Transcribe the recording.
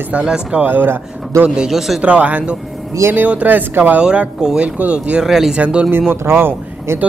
Está la excavadora donde yo estoy trabajando, viene otra excavadora Kobelco 210 realizando el mismo trabajo. Entonces